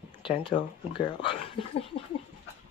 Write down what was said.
Gentle girl.